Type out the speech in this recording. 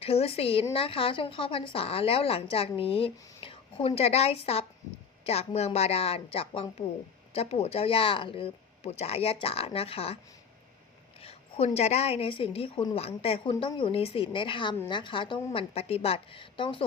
ถือศีลนะคะช่วงเข้าพรรษาแล้วหลังจากนี้ คุณจะได้ทรัพย์จากเมืองบาดาลจากวังปู่เจ้าปู่เจ้าย่าหรือปู่จ๋าย่าจ๋านะคะ คุณจะได้ในสิ่งที่คุณหวัง แต่คุณต้องอยู่ในศีลในธรรมนะคะ ต้องหมั่นปฏิบัติต้องสวด